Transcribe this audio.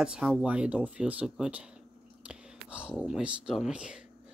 That's why I don't feel so good. Oh, my stomach.